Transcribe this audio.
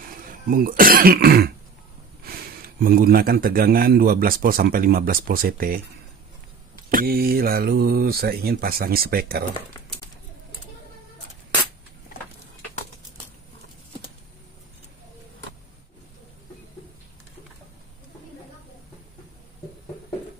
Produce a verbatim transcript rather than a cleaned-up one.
Menggunakan tegangan dua belas volt sampai lima belas volt C T. Lalu saya ingin pasangi speaker.